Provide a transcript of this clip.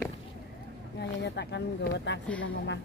Ya takkan nggawa taksi nang omah.